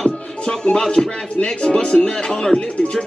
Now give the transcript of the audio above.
Talking about giraffe necks, bust a nut on her lip and drip.